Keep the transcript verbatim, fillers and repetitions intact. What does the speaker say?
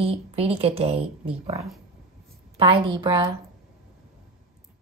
Really good day, Libra. Bye, Libra.